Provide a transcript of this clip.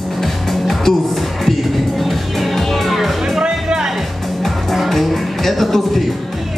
Туз пик. Мы проиграли. Это туз пик.